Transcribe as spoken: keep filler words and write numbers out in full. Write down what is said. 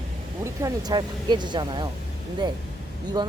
우리 편이 잘 다 깨지잖아요. 근데 이거는.